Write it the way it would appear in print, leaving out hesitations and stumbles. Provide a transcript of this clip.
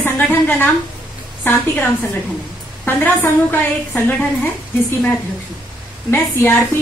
संगठन का नाम शांतिग्राम संगठन है। 15 समूह का एक संगठन है जिसकी मैं अध्यक्ष हूँ। मैं सीआरपी